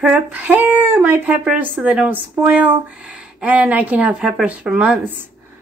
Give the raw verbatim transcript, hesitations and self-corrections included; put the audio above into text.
Prepare my peppers so they don't spoil, and I can have peppers for months.